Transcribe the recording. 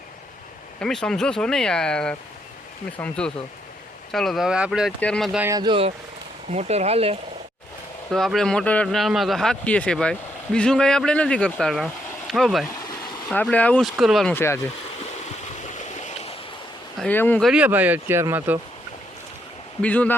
તમે સમજો છો ને યાર, તમે સમજો છો. ચાલો તો હવે આપણે અત્યારમાં તો અહીંયા જો મોટર હાલે તો આપણે મોટર અટાણમાં તો હાંકીએ છીએ ભાઈ, બીજું કંઈ આપણે નથી કરતા. હો ભાઈ, આપણે આવું જ કરવાનું છે આજે, એવું કરીએ ભાઈ અત્યારમાં તો બીજું તો.